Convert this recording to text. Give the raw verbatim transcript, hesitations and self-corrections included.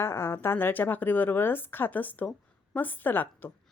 तांदळाच्या भाकरीबरोबरच खात असतो, मस्त लागतो.